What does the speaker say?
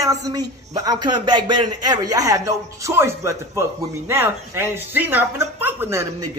Cancel me, but I'm coming back better than ever. Y'all have no choice but to fuck with me now, and she not finna fuck with none of them niggas.